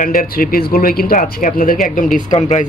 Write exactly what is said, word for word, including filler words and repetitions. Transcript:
ব্র্যান্ডের থ্রি পিসগুলোই কিন্তু আজকে আপনাদেরকে একদম ডিসকাউন্ট প্রাইস।